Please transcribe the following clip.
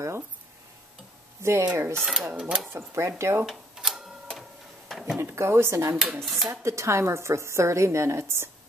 There's the loaf of bread dough. And it goes, and I'm going to set the timer for 30 minutes.